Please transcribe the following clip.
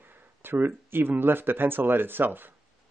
to even lift the pencil lead itself.